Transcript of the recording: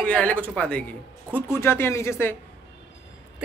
ये अहले को छुपा देगी, खुद कूद जाती है नीचे से।